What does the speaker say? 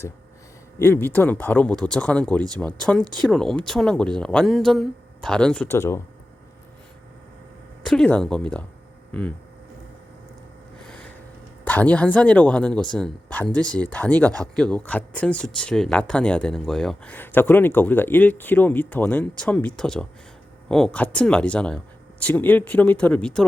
1m는 바로 뭐 도착하는 거리지만 1000km는 엄청난 거리잖아요. 완전 다른 숫자죠. 틀리다는 겁니다. 단위 환산이라고 하는 것은 반드시 단위가 바뀌어도 같은 수치를 나타내야 되는 거예요. 자, 그러니까 우리가 1km는 1000m죠. 같은 말이잖아요. 지금 1km를 미터로